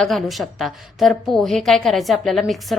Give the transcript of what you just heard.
घालू शकता. तर पोहे काय करायचे आपल्याला मिक्सर.